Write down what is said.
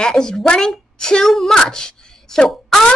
Is running too much. So I